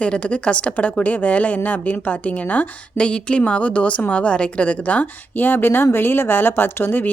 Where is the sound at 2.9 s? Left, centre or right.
Centre.